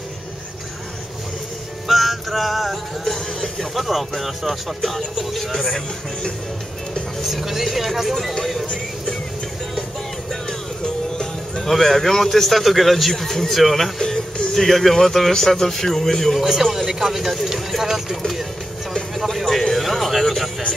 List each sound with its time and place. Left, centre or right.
1.9 s music: centre
3.5 s a man's voice: centre
7.2 s a man's voice: centre
10.8 s music: left
11.6 s a man's voice: centre
13.9 s music: centre
14.5 s a man's voice: centre
16.6 s speech: centre
19.1 s a man's voice: centre